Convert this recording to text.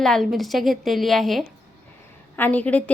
लाल मिरच्या घेतलेली आहे आणि इकडे.